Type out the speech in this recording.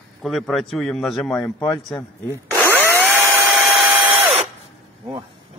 Коли працюємо, нажимаємо пальцем і... О!